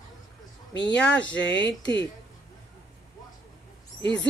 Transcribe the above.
Minha gente.